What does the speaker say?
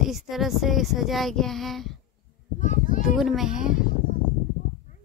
इस तरह से सजाया गया है, दूर में है।